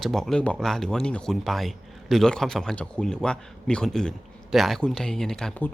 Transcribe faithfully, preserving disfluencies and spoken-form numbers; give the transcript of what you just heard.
จะบอกเลิกบอกลาหรือว่านิ่งกับคุณไป หรือลดความสัมพันธ์กับคุณหรือว่ามีคนอื่น แต่อยากให้คุณใจเย็นในการพูด